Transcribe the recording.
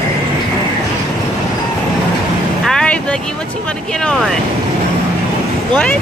All right, Boogie, what you want to get on? What?